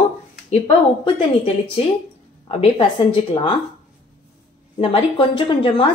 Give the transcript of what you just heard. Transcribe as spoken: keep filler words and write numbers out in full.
இப்போ உப்பு தண்ணி தெளித்து அப்படியே பிசைஞ்சுக்கலாம். இந்த மாதிரி கொஞ்சம் கொஞ்சமாக.